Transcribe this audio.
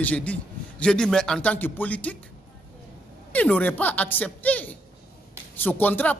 J'ai dit. J'ai dit, mais en tant que politique, il n'aurait pas accepté ce contrat.